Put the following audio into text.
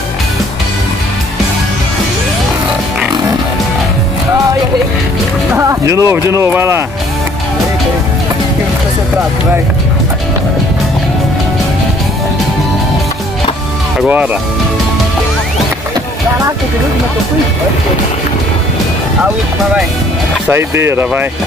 Ai, errei. De novo, de novo, vai lá. Peraí, peraí. Fica concentrado, vai. Agora. Caraca, você viu como é que eu fui? A última, vai. Saideira, vai.